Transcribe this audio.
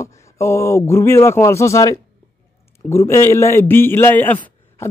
Oo gurubyada waa kan, waa lasoo saaray, group A ilaa B ilaa F.